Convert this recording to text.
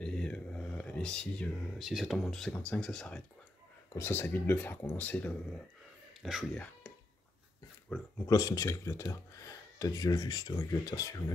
Et si ça tombe en dessous de 55, ça s'arrête, quoi. Comme ça, ça évite de faire condenser la chaudière. Voilà. Donc là, c'est un petit régulateur. Peut-être déjà vu ce régulateur sur une